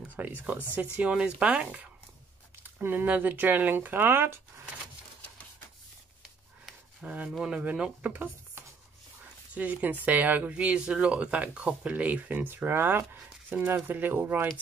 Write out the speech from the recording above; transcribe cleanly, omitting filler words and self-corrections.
Looks like he's got a city on his back. And another journaling card. And one of an octopus. So as you can see, I've used a lot of that copper leafing throughout. It's another little write.